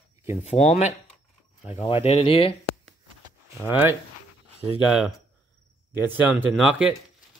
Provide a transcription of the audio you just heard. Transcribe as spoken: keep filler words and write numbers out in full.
You can form it like how I did it here. All right, just gotta get something to knock it.